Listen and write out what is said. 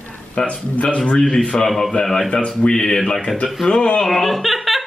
That's really firm up there. Like, that's weird. Like, oh!